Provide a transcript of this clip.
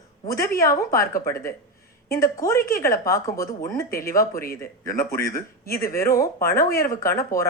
உதவியாவும் பார்க்கப்படுது. இந்த கோரிக்கைகளை பார்க்கும்போது ஒண்ணு தெளிவா புரியுது. என்ன புரியுது? இது வெறும் பண உயர்வுக்கான போராட்டம்.